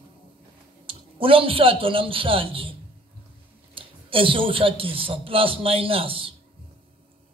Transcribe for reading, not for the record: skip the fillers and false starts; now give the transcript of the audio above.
Kulomshado namhlanje esiyowushadisa plus minus.